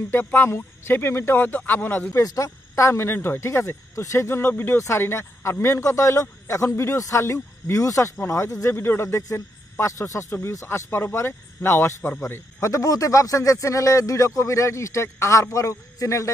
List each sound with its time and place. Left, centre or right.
0.1 s speech: left
0.5 s speech: left
2.1 s speech: left
8.7 s speech: left
12.3 s speech: left